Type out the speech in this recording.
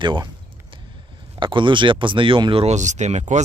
А коли вже я познайомлю Розу з тими козами,